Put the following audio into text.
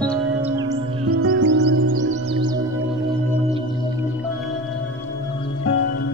(no speech)